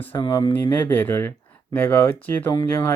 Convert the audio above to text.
성읍 니네베를 내가 어찌 동정하지.